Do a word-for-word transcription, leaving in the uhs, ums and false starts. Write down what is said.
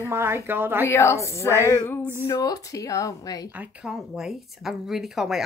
My God, I We are so wait. naughty, aren't we? I can't wait. I really can't wait.